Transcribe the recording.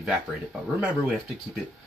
Evaporate it, but remember we have to keep it